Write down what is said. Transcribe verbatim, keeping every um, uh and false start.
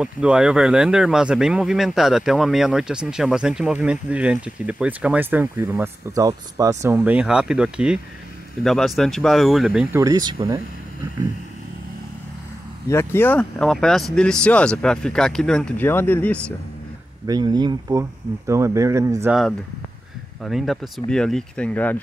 Do iOverlander, mas é bem movimentado. Até uma meia-noite assim tinha bastante movimento de gente aqui. Depois fica mais tranquilo, mas os autos passam bem rápido aqui e dá bastante barulho, é bem turístico, né? E aqui, ó, é uma praça deliciosa para ficar aqui durante o dia, é uma delícia. Bem limpo, então é bem organizado. Ó, nem dá para subir ali que tem grade.